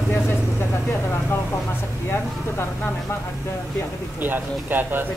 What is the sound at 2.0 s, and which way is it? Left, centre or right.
A woman's voice, left.